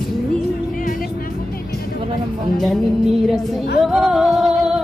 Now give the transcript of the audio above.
Wala naman. Ang naninira sa'yo.